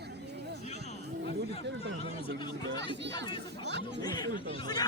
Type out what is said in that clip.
어디 때렸다는 소문 들리는데. 때렸다는 소문.